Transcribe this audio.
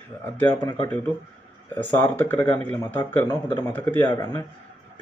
අධ්‍යාපන කටයුතු සාර්ථක කරගන්න කියලා මතක් කරනවා. හොඳට මතක තියාගන්න.